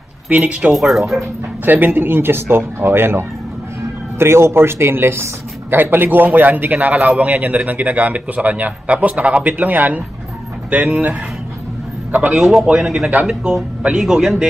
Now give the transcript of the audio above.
Phoenix choker, oh. 17 inches to. Oh, ayan, oh. 304 stainless. Kahit paliguan ko yan, hindi kinakalawang yan. Yan na rin ang ginagamit ko sa kanya. Tapos nakakabit lang yan. Then, kapag iuwa ko, yan ang ginagamit ko. Paligo, yan din.